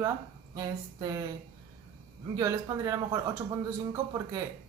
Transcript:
Yo les pondría a lo mejor 8.5 porque